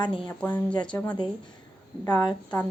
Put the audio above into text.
आणि आपण ज्याच्यामध्ये डाळ, तांदूळ.